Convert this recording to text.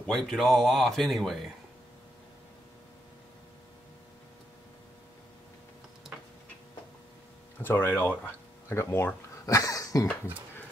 Wiped it all off anyway. That's all right. I got more.